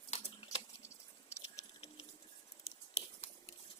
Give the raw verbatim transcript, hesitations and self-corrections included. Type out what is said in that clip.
(no speech)